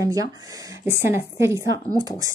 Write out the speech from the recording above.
للسنة الثالثة متوسط.